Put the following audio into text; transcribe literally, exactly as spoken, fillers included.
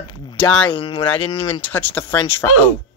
Dying when I didn't even touch the french fry. Oh.